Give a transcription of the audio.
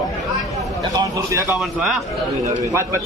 5100 રૂપિયા, 5100. હા, 5.